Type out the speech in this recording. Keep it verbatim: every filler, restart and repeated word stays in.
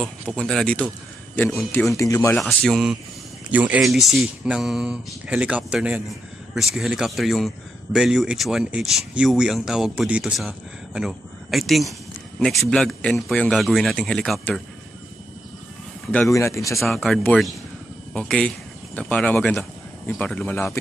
Pupunta na dito. Yan, unti-unting lumalakas yung yung L E C ng helicopter na yan. Yung rescue helicopter, yung Bell U H one H U W ang tawag po dito sa ano. I think next vlog N po yung gagawin nating helicopter. Gagawin natin siya sa cardboard. Okay? Para maganda. Yung para lumalapit.